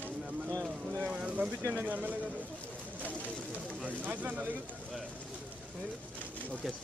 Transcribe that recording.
పంపించండి ఎమ్మెల్యే గారు. ఓకే.